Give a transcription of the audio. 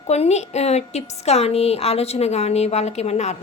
కొన్ని టిప్స్ కానీ, ఆలోచన కానీ వాళ్ళకి ఏమన్నా అర్థం.